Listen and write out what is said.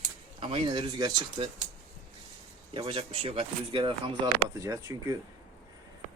Ama yine de rüzgar çıktı. Yapacak bir şey yok. Artık rüzgarı arkamıza alıp atacağız. Çünkü